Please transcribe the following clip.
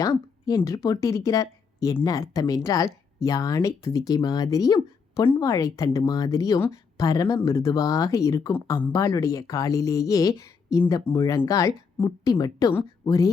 என்று போட்டிருக்கிறார். என்ன அர்த்தம் என்றால், யானை துதிக்கை மாதிரியும் பொன்வாழைத்தண்டு மாதிரியும் பரம மிருதுவாக இருக்கும் அம்பாளுடைய காலிலேயே இந்த முழங்கால் முட்டி மட்டும் ஒரே